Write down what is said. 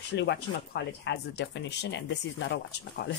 Actually, whatchamacallit has a definition, and this is not a whatchamacallit.